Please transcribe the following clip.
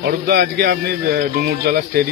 অরূপদা, আজকে আপনি ডুমুরজলা।